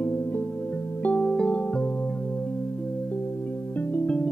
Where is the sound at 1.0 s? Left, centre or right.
Centre.